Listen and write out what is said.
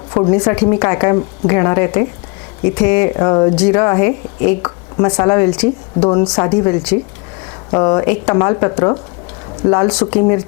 फोडणीसाठी मी काय काय घेणार आहे ते इथे जिरं आहे, एक मसाला वेलची, 2 साधी वेलची, एक तमालपत्र, लाल सुकी मिरची.